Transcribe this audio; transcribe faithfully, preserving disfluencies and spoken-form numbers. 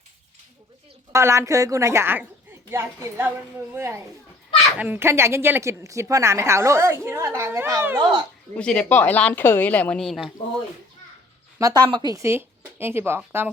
เอาร้านเคยกูน่ะอยาก อยากกินแล้วมันเมื่อย อันคันอยากเย็นๆแล้วคิดคิดพ่อนาไม่เท้าโลด เอ้ยคิดว่านางไปเท่าโลด กูสิได้ปล่อยร้านเคยแหละมื้อนี้นะ โอ้ย มาตามบักผิกสิเองสิบอกตาม